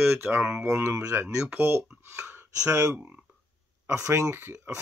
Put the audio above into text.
And one of them was at Newport. So I think